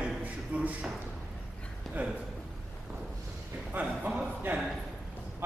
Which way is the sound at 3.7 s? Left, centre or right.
Right.